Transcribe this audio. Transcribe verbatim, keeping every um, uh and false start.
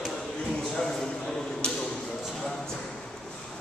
You almost have it when you put on your red over that's back.